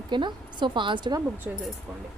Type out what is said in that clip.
ఓకేనా? సో ఫాస్ట్గా బుక్ చేసేసుకోండి.